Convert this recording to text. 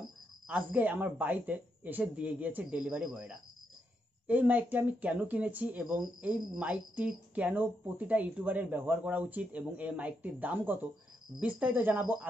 আজকে আমার বাড়িতে এসে দিয়ে গিয়েছে ডেলিভারি বয়রা। এই মাইকটি আমি কেন কিনেছি এবং এই মাইকটি কেন প্রতিটা ইউটিউবারের ব্যবহার করা উচিত এবং এই মাইকটির দাম কত বিস্তারিত জানাবো।